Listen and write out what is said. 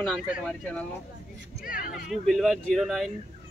નામ છે તમારી ચેનલનું? અબ્બુ બિલવા 09.